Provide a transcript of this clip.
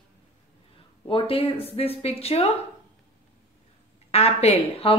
What is this picture? Apple. How